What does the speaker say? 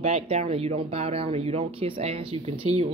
Back down and you don't bow down and you don't kiss ass. You continue.